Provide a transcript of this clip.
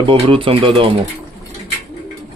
Albo wrócą do domu.